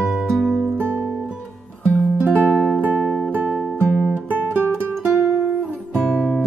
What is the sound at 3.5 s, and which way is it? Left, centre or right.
Music, centre.